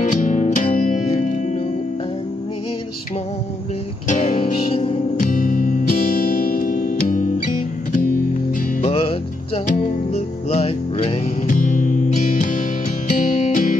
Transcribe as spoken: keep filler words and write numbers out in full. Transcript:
You know I need a small vacation, but it don't look like rain.